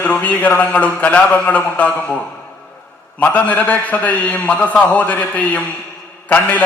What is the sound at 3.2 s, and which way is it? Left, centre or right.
A man's voice, centre.